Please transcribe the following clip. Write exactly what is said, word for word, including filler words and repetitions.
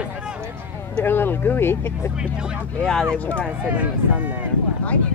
They're a little gooey. Yeah, they were kind of sitting in the sun there.